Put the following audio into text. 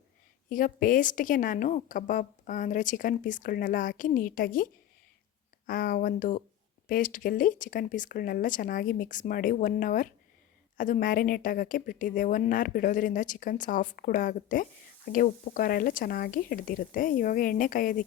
ಈಗ ಪೇಸ್ಟ್ಗೆ ನಾನು ಕಬಾಬ್ ಅಂದರೆ ಚಿಕನ್ ಪೀಸ್ಗಳನ್ನೆಲ್ಲ ಹಾಕಿ ನೀಟಾಗಿ ಒಂದು ಪೇಸ್ಟ್ಗೆಲ್ಲಿ ಚಿಕನ್ ಪೀಸ್ಗಳನ್ನೆಲ್ಲ ಚೆನ್ನಾಗಿ ಮಿಕ್ಸ್ ಮಾಡಿ 1 ಅವರ್ ಅದು ಮ್ಯಾರಿನೇಟ್ ಆಗೋಕ್ಕೆ ಬಿಟ್ಟಿದ್ದೆ. 1 ಅವರ್ ಬಿಡೋದ್ರಿಂದ ಚಿಕನ್ ಸಾಫ್ಟ್ ಕೂಡ ಆಗುತ್ತೆ, ಹಾಗೆ ಉಪ್ಪು ಖಾರ ಎಲ್ಲ ಚೆನ್ನಾಗಿ ಹಿಡ್ದಿರುತ್ತೆ. ಇವಾಗ ಎಣ್ಣೆ ಕಾಯೋದಕ್ಕೆ.